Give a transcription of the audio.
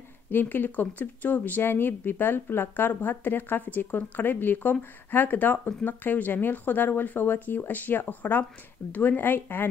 اللي يمكن لكم تثبتوه بجانب بيبان البلاكار بهذه الطريقة، فتيكون قريب لكم هكذا، وتنقيو جميع الخضر والفواكه وأشياء أخرى بدون اي.